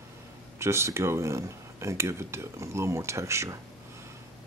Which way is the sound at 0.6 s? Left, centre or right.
Right.